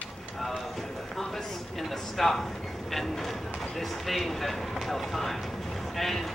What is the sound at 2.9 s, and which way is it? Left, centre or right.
Speech, centre.